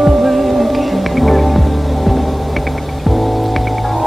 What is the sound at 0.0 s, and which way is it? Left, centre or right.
Music, centre.